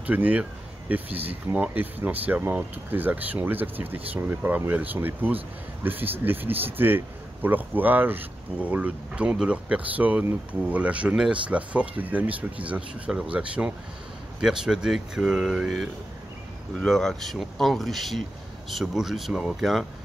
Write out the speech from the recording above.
Soutenir et physiquement et financièrement toutes les actions, les activités qui sont menées par Mouyal et son épouse, les féliciter pour leur courage, pour le don de leur personne, pour la jeunesse, la force, le dynamisme qu'ils insufflent à leurs actions, persuadés que leur action enrichit ce beau judaïsme marocain.